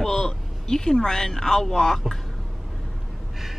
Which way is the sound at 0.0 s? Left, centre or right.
Left.